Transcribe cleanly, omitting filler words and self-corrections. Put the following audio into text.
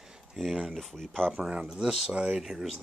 And if we pop around to this side, here's